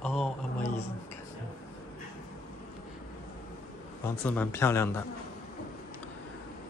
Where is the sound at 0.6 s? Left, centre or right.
Left.